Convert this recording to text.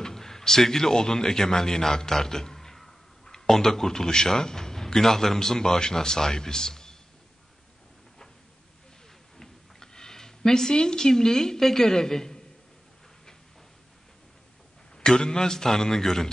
Sevgili oğlunun egemenliğine aktardı. Onda kurtuluşa, günahlarımızın bağışına sahibiz. Mesih'in kimliği ve görevi. Görünmez Tanrı'nın görüntüsü.